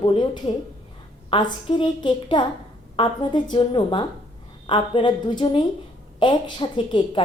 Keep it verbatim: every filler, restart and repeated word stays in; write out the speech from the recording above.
বলে ওঠে, আজকের এই কেকটা আপনাদের জন্য মা, আপনারা দুজনেই একসাথে কেক।